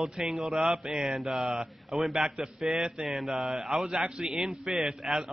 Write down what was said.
Tangled up, and I went back to fifth, and I was actually in fifth